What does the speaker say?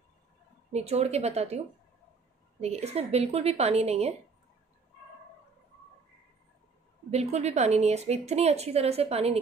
निचोड़ के बताती हूँ। देखिए इसमें बिल्कुल भी पानी नहीं है, बिल्कुल भी पानी नहीं है इसमें, इतनी अच्छी तरह से पानी।